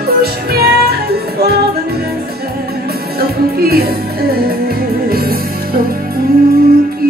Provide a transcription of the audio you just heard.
Uśmiechem, słowem, gestem, dopóki jesteś, dopóki.